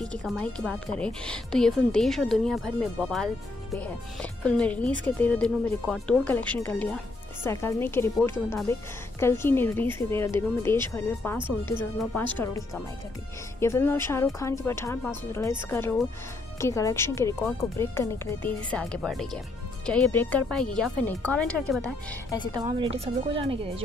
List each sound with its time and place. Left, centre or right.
0.0 s a woman's voice: centre
22.6 s speech: centre